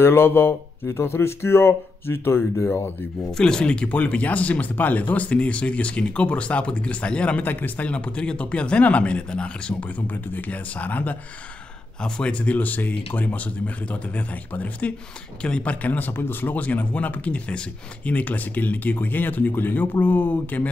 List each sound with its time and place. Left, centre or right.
0.0 s speech: left
3.3 s speech: centre; by 20.7 s left